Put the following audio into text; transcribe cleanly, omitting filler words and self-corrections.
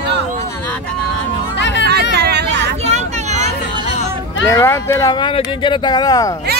Levante la mano, ¿quién quiere tagadá?